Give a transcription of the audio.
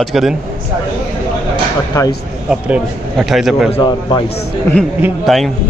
आज का दिन 28 अप्रैल। 28 अप्रैल 2022। टाइम।